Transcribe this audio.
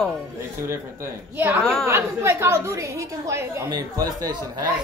They two different things. Yeah, I can play Call of Duty and he can play a game. I mean, PlayStation has.